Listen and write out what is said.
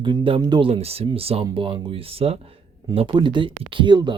Gündemde olan isim Zambo Anguissa. Napoli'de 2 yıl daha